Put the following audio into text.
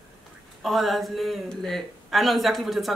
Oh, that's lit. Lit. I know exactly what you're talking.